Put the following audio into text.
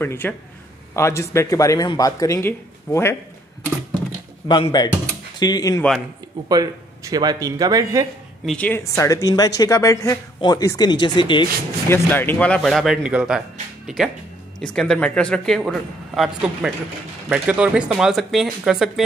Furniture. आज जिस bed के बारे में हम बात करेंगे वो है bunk bed 3 in 1। ऊपर 6 बाय 3 का बेड है, नीचे 3.5 बाय 6 का बेड है और इसके नीचे से एक यह स्लाइडिंग वाला बड़ा बेड निकलता है। ठीक है, इसके अंदर मैट्रेस रख के और आप इसको बेड के तौर पे इस्तेमाल कर सकते हैं।